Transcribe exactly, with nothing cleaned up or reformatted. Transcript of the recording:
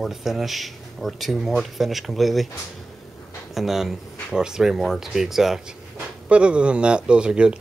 More to finish, or two more to finish completely, and then, or three more to be exact. But other than that, those are good.